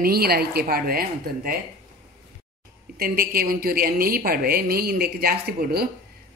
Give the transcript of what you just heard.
ನೆಯ್ಯಿ ಐಕೆ ಪಾಡುವೆ ಅಂತಂತೆ. ಇತ್ತೆಂದಕ್ಕೆ ಒಂಚೂರು ನೆಯ್ಯಿ ಪಾಡುವೆ. ನೆಯ್ಯಿ ಇಂದಕ್ಕೆ ಜಾಸ್ತಿ ಬೋಡು.